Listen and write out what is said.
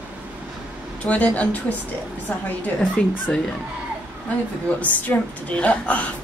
Do I then untwist it? Is that how you do it? I think so, yeah. I don't think I've got the strength to do that.